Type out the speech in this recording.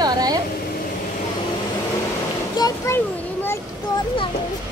हरायो?